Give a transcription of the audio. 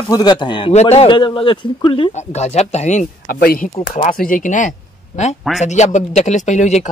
फुदगत हैं। उहे तो। गजब लगत है कुल्ली। गजब त हईन। अब यही कुल खलास हो जाई कि ना? हैं? सदिया अब देखले से पहले हो जाई।